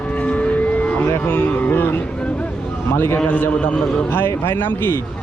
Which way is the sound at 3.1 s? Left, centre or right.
Left.